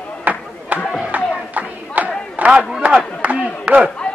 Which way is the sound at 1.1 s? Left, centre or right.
Right.